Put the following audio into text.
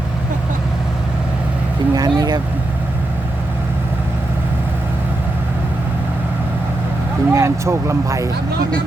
ทีมงานนี้ครับ ทีมงานโชคลำไพ